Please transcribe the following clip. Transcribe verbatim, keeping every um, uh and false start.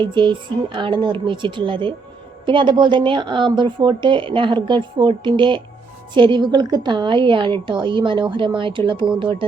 ജയ്സിംഗ് ആണ് നിർമ്മിച്ചിട്ടുള്ളത്. പിന്നെ അതുപോലെ തന്നെ ആംബർ ഫോർട്ട്, നഹർഗഡ് ഫോർട്ടിന്റെ ചെരിവുകൾക്ക് താഴെയാണ് കേട്ടോ ഈ മനോഹരമായിട്ടുള്ള പൂന്തോട്ടം.